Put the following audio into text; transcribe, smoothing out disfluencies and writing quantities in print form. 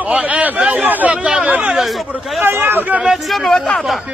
Or else they will shut down everywhere. Anyị ga-emechi emewe tata.